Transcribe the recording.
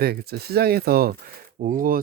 네, 그쵸. 시장에서 온 거.